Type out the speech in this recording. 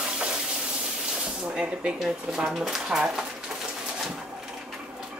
I'm going to add the bacon into the bottom of the pot.